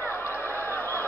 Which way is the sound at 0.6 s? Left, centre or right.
Left.